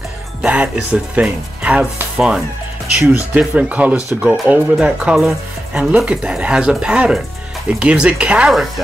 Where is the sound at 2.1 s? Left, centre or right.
Centre.